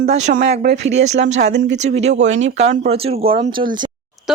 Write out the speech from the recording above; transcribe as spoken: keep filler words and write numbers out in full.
সন্ধ্যার সময় একবারে ফিরে আসলাম। সারাদিন কিছু ভিডিও করিনি, কারণ প্রচুর গরম চলছে। তো।